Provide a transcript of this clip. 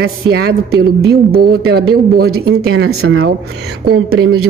Agraciado pela Billboard Internacional com o prêmio de